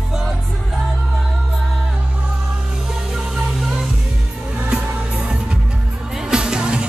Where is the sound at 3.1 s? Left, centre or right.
Centre.